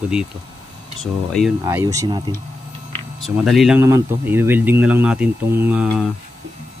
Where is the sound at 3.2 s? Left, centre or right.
Centre.